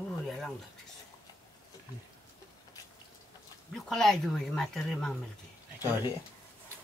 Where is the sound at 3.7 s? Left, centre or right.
Centre.